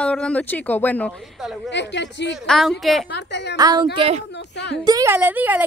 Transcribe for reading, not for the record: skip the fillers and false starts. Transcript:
Adornando chico, bueno. Es que chico, aunque, dígale.